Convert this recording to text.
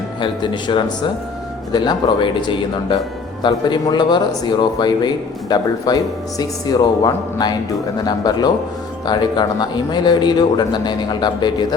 Health insurance ഇതെല്ലാം provide ചെയ്യുന്നുണ്ട്. താല്പര്യമുള്ളവർ 0585560192 എന്ന നമ്പറിലോ താഴെ കാണുന്ന ഇമെയിൽ ഐഡിയിലോ ഉടൻ തന്നെ നിങ്ങളുടെ അപ്ഡേറ്റ് ചെയ്ത.